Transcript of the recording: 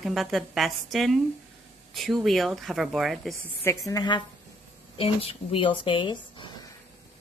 About the Beston two-wheeled hoverboard. This is 6.5 inch wheel space.